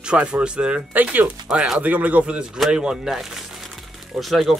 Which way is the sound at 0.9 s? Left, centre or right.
Right.